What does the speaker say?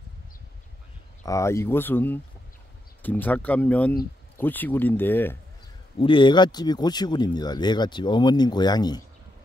아, 이곳은 김삿갓면 고시굴인데 우리 외갓집이 고시굴입니다. 외갓집 어머님 고향이.